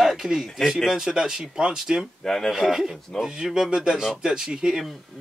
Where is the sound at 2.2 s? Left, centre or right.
Centre.